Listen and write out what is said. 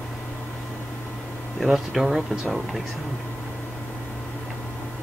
They left the door open so I wouldn't make sound.